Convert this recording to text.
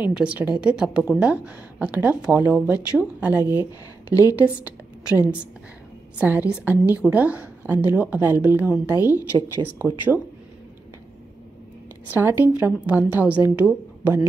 Interested అయితే తప్పకుండా అక్కడ ఫాలో అవ్వచ్చు. అలాగే లేటెస్ట్ ట్రెండ్స్ శారీస్ అన్నీ కూడా అందులో అవైలబుల్గా ఉంటాయి, చెక్ చేసుకోవచ్చు. Starting from 1000 to 1.